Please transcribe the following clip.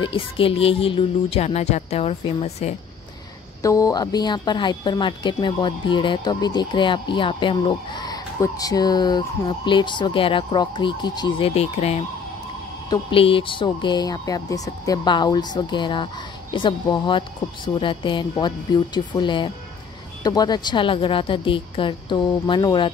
इसके लिए ही लुलु जाना जाता है और फेमस है। तो अभी यहाँ पर हाइपर मार्केट में बहुत भीड़ है। तो अभी देख रहे हैं आप यहाँ पे हम लोग कुछ प्लेट्स वगैरह, क्रॉकरी की चीज़ें देख रहे हैं। तो प्लेट्स हो गए, यहाँ पे आप देख सकते हैं बाउल्स वगैरह, ये सब बहुत खूबसूरत है, बहुत ब्यूटीफुल है। तो बहुत अच्छा लग रहा था देखकर, तो मन हो रहा।